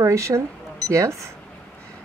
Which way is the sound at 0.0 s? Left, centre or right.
Right.